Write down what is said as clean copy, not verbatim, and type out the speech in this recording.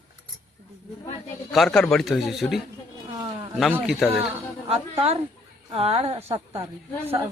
কার কার বাড়িতে হয়েছে চুরি? নাম কি তাদের? আত্মার আর সত্তার।